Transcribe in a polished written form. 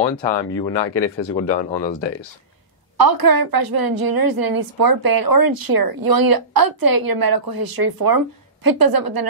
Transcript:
On time, you will not get a physical done on those days. All current freshmen and juniors in any sport, band, or in cheer, you will need to update your medical history form. Pick those up at the